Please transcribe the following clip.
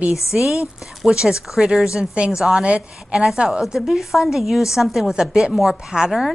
ABC, which has critters and things on it. And I thought it'd be fun to use something with a bit more pattern.